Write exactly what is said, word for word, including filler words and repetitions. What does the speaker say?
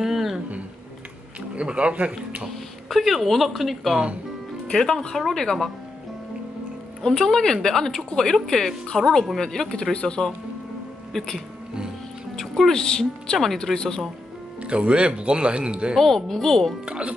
음. 음. 입에 깔아니까 좋다. 크기가 워낙 크니까. 음. 개당 칼로리가 막 엄청나게 있는데 안에 초코가 이렇게 가로로 보면 이렇게 들어있어서 이렇게 음. 초콜릿이 진짜 많이 들어있어서. 그러니까 왜 무겁나 했는데. 어, 무거워. 가득.